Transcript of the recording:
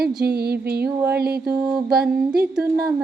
ಜೀವಿಯು ಅಳಿದು ಬಂದಿತು.